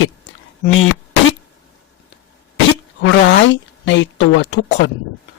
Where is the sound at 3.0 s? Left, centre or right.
Left.